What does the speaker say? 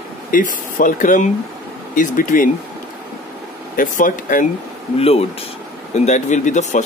If fulcrum is between effort and load, then that will be the first.